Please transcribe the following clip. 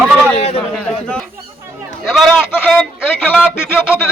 এবারে আসতেছেন এই খেলার দ্বিতীয়।